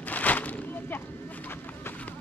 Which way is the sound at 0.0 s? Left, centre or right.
Left.